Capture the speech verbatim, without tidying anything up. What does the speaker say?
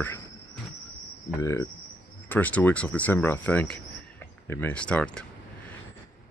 The first two weeks of December, I think it may start.